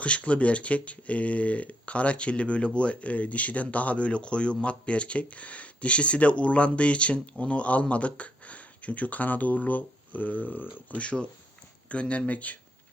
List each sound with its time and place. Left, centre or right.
0.0 s speech: left
11.0 s speech: left